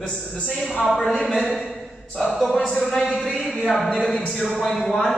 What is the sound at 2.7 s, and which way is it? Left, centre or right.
Speech, centre.